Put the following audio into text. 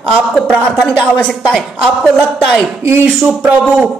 आपको प्रार्थना की आवश्यकता है। आपको लगता है यीशु प्रभु।